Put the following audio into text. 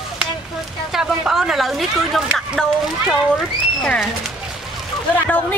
ចាបងប្អូនឥឡូវនេះគឺខ្ញុំដាក់ដូងចូលចាដូងនេះ។